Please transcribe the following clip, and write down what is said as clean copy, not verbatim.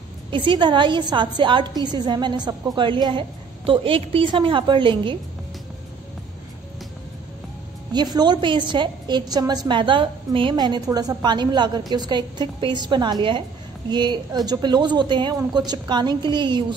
इसी तरह ये 7 से 8 पीसेस हैं, मैंने सबको कर लिया है। तो एक पीस हम यहाँ पर लेंगे। ये फ्लोर पेस्ट है, 1 चम्मच मैदा में मैंने थोड़ा सा पानी मिला करके उसका एक थिक पेस्ट बना लिया है। ये जो पिलोज होते हैं उनको चिपकाने के लिए यूज़।